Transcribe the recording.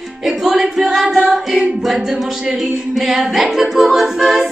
Et pour les plus radins, une boîte de mon chéri. Mais avec le couvre-feu,